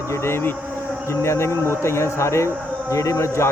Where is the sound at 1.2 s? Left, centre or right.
Left.